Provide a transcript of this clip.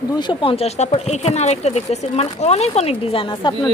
250। তারপর এখানে আরেকটা দেখতেছি, মানে অনেক অনেক ডিজাইন আছে, আপনার।